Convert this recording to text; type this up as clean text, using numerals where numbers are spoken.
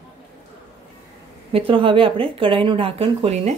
મિત્રો, હવે આપણે કઢાઈનું ઢાંકણ ખોલીને